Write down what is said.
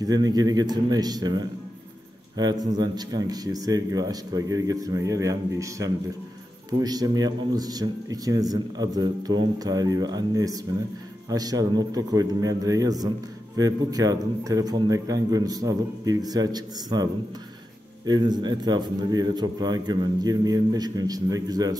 Gideni geri getirme işlemi, hayatınızdan çıkan kişiyi sevgi ve aşkla geri getirmeye yarayan bir işlemdir. Bu işlemi yapmamız için ikinizin adı, doğum tarihi ve anne ismini aşağıda nokta koyduğum yerlere yazın ve bu kağıdın telefonun ekran görüntüsünü alıp bilgisayar çıktısını alın. Evinizin etrafında bir yere toprağa gömün. 20-25 gün içinde güzel